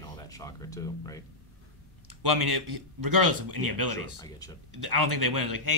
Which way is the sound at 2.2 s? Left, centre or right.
Right.